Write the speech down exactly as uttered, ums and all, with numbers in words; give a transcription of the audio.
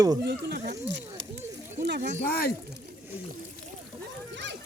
ভাই।